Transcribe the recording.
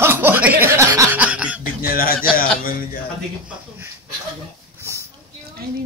Bit-bit niya lahat yan. Habang Nakadikit pa to. Ay, hindi.